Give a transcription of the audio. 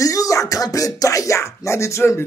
He use am campaign tire. Na the train be.